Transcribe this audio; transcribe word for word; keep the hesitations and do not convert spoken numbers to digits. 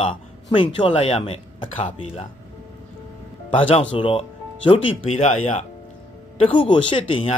မှိန်ဖြော့လိုက်ရမယ့်အခါပေလား။ဘာကြောင့်ဆိုတော့ယုတ္တိဗေဒအရတခုကိုရှေ့တင်ရ။